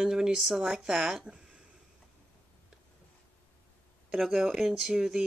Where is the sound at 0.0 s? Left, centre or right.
Centre.